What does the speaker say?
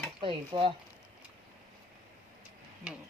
เตยตัว